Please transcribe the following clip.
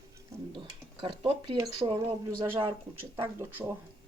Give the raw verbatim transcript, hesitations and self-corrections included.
Там до картоплі, якщо роблю зажарку, чи так до чого.